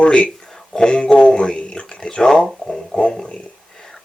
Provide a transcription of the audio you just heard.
Public, 공공의 이렇게 되죠. 공공의.